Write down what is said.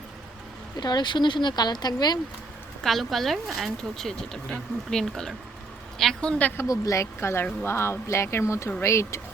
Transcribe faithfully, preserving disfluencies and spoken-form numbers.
এটা অনেক সুন্দর সুন্দর কালার থাকবে, কালো কালার অ্যান্ড হচ্ছে যেটা একটা গ্রিন কালার। এখন দেখাবো black colour. Wow, ব্ল্যাকের মধ্যে রেড।